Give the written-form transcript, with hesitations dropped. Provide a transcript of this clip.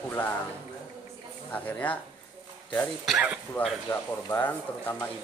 Pulang. Akhirnya dari pihak keluarga korban, terutama ibu.